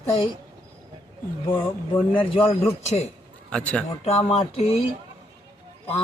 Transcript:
তাই বন্যার জল ঢুকছে। আচ্ছা। মোটামুটি।